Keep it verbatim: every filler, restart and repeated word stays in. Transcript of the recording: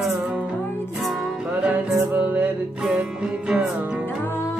But I never let it get me down.